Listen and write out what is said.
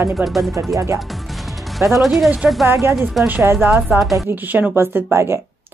जाने पर बंद कर दिया गया। पैथोलॉजी रजिस्टर्ड पाया गया, जिस पर शहजाद साथ टेक्नीशियन उपस्थित पाए गए।